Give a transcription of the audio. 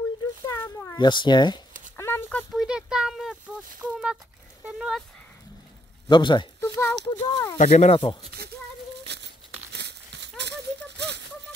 Půjdu tamhle. Jasně. A mamka půjde tamhle prozkoumat ten les. Dobře. Tu válku dole. Tak jdeme na to. Mamka jdi to prozkoumat.